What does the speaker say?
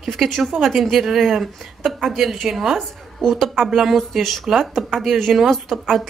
كيف كتشوفوا غادي ندير طبقه ديال الجينواز وطبقه ب la mousse ديال الشوكولات، طبقه ديال الجينواز وطبقه.